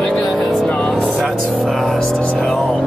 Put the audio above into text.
That guy has NOS. That's fast as hell.